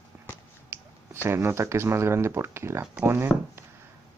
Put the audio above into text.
Se nota que es más grande porque la ponen.